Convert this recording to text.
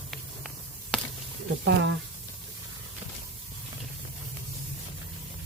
Ito pa.